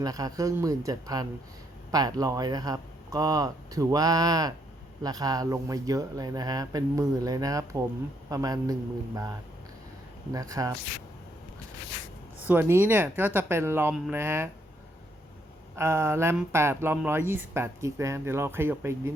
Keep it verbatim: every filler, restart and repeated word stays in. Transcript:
ราคาเครื่อง หมื่นเจ็ดพันแปดร้อย นะครับ ก็ถือว่าราคาลงมาเยอะเลยนะฮะ เป็นหมื่นเลยนะครับผมประมาณ หมื่น บาท นะครับ ส่วนนี้เนี่ยก็จะเป็น ROM นะฮะ แรมแปด ROM ร้อยยี่สิบแปดกิกนะฮะเดี๋ยวเราขยับไปอีกนิด